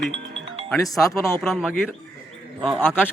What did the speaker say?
आनी 7 वरां उपरांत मागीर आकाश.